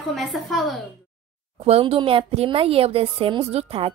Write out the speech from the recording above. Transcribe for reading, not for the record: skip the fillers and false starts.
Começa falando. Quando minha prima e eu descemos do táxi,